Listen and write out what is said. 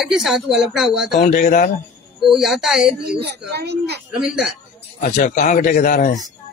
के साथ हुआ लफड़ा हुआ था। कौन ठेकेदार? वो आता है उसका रविंदर। अच्छा, कहाँ का ठेकेदार है?